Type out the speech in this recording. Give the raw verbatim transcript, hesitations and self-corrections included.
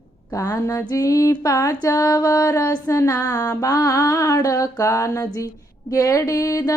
કાનજી પાંચ વરસના બાળ, કાનજી ગેડી.